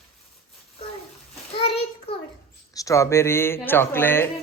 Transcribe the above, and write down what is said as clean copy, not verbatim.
Strawberry, chocolate.